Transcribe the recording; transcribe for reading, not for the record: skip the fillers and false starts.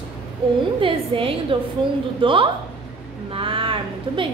Um desenho do fundo do mar. Muito bem.